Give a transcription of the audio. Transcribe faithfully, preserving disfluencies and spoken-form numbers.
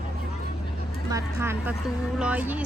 บัตรผ่านประตู